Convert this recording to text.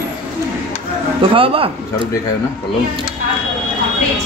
তো খাওয়াবা? ঝাড়ু দিয়ে খায় না করলাম।